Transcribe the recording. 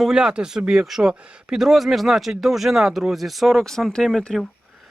Замовляти собі, якщо під розмір, значить довжина, друзі, 40 см.